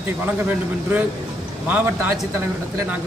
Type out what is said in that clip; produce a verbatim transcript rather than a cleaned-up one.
வழங்க வேண்டும் என்று மாவட்ட ஆட்சித்தலைவரிடத்தில் நாங்கள்.